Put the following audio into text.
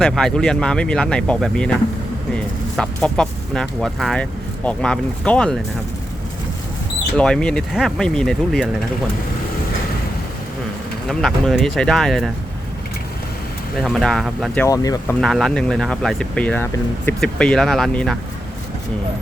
แต่ผ่ายทุเรียนมาไม่มีร้านไหนปอกแบบนี้นะนี่สับป๊อปป๊อปนะหัวท้ายออกมาเป็นก้อนเลยนะครับ รอยมีดนี่แทบไม่มีในทุเรียนเลยนะทุกคน น้ำหนักมือนี้ใช้ได้เลยนะ ไม่ธรรมดาครับร้านเจ๊อ้อมนี่แบบตำนานร้านหนึ่งเลยนะครับหลายสิบปีแล้วนะเป็นสิบสิบปีแล้วนะร้านนี้นะ นี่